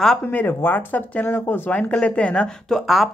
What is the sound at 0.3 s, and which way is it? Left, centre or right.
Speech, left.